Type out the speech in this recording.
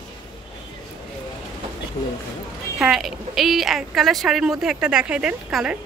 হ্যাঁ, এই এক কালার শাড়ির মধ্যে একটা দেখাই দেন কালার।